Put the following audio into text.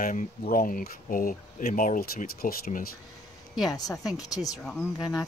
wrong or immoral to its customers? Yes, I think it is wrong, and I